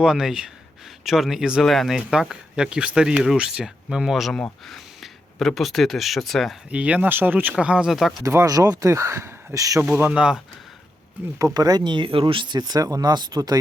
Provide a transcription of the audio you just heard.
Чорний і зелений, так, як і в старій ручці, ми можемо припустити, що це і є наша ручка газу. Так? Два жовтих, що було на попередній ручці, це у нас тут.